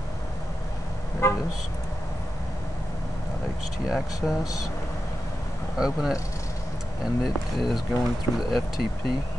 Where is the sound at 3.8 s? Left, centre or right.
Centre.